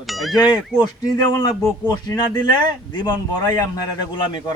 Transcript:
এই যে কোষ্টি দেওয়ান লাগবো, কোষ্টি না দিলে জীবন ভরাই আপনারা গোলামি করা।